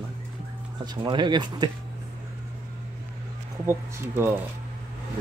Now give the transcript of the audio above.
아, 정말 해야겠는데. 허벅지가.